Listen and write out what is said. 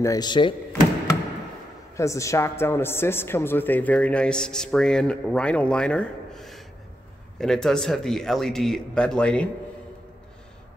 Nice shape. Has the shock down assist, comes with a very nice spray-in rhino liner, and it does have the LED bed lighting.